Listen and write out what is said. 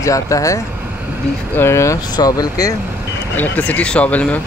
जाता है शॉवेल के इलेक्ट्रिसिटी शॉवेल में।